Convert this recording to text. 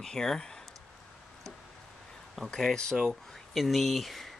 Here. Okay, so in the